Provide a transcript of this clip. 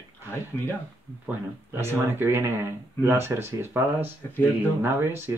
Ay, mira. Bueno, la semana que viene, láseres y espadas, y naves y